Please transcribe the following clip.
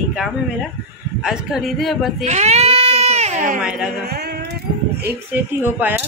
काम है मेरा। आज खरीदे बस एक सेट हो पाया मायरा का, एक सेट ही हो पाया।